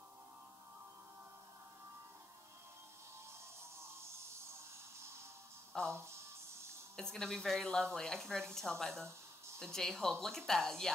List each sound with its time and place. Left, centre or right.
5.9 s music: right
7.0 s a woman's voice: centre